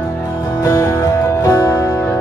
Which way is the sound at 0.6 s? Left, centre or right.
Left.